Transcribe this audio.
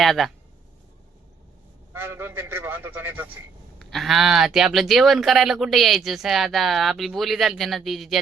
आता. दोन तीन ट्रिप आणतो तो नेतच. हा, ते आपलं जेवण करायला कुठे यायचं? आता आपली बोली झाली ना ती.